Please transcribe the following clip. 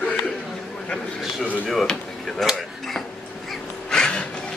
Что за дела такие? Давай.